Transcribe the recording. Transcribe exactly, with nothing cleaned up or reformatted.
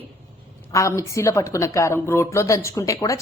ఆ మిక్సీలో పట్టుకున్న కారం రోట్లో దంచుకుంటే కూడా.